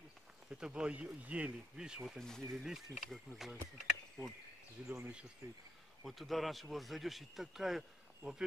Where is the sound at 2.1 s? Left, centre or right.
Centre.